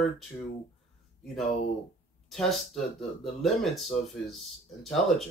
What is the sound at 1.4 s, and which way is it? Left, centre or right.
Speech, left.